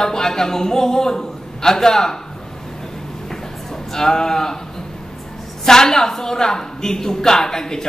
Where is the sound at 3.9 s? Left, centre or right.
Centre.